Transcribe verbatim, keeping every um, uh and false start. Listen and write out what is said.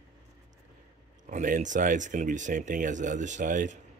On the inside, it's gonna be the same thing as the other side.